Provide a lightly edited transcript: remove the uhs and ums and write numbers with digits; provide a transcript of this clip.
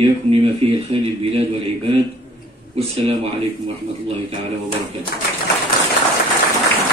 وإياكم لما فيه الخير للبلاد والعباد، والسلام عليكم ورحمة الله تعالى وبركاته.